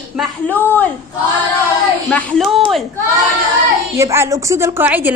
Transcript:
محلول قلوي. محلول قلوي. يبقى الأكسيد القاعدي.